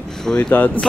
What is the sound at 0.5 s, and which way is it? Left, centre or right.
Speech, left.